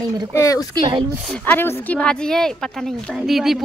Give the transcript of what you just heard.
उसकी, अरे उसकी भाजी है, पता नहीं दीदी।